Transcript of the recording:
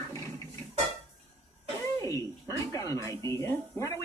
Hey, I've got an idea. Why don't we